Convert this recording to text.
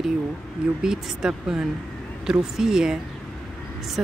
Iubit stăpân, trufie, să.